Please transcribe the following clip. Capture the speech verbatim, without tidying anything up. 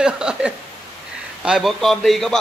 Hai bố con đi các bạn.